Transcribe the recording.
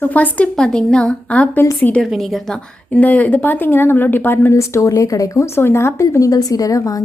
So first tip பார்த்தீங்கன்னா apple சீடர் vinegar தான். இது பார்த்தீங்கன்னா நம்மளோட டிபார்ட்மெண்டல் ஸ்டோர்லேயே கிடைக்கும். ஸோ இந்த ஆப்பிள் வினிகர் சீடரை வாங்கி